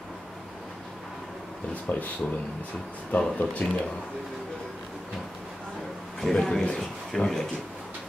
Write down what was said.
But this part is swollen, you see? 到了都筋了。 Show me like it.